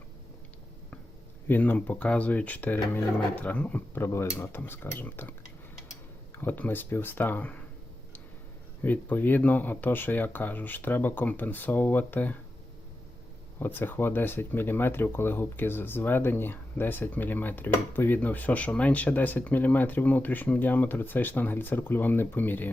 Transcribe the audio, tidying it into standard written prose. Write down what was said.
Він нам показує 4 мм, ну, приблизно там, скажімо так. От ми співставимо. Відповідно, ото, що я кажу, що треба компенсовувати оцих 10 мм, коли губки зведені, 10 мм. Відповідно, все, що менше 10 мм внутрішньому діаметру, цей штангель-циркуль вам не поміряє.